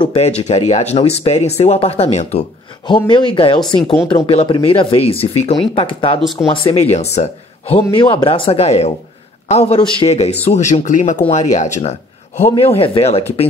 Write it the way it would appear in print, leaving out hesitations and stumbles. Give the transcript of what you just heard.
Pede que Ariadna o espere em seu apartamento. Romeu e Gael se encontram pela primeira vez e ficam impactados com a semelhança. Romeu abraça Gael. Álvaro chega e surge um clima com Ariadna. Romeu revela que